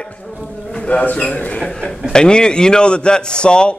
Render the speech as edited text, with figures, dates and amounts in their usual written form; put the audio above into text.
That's right. And you know that that salt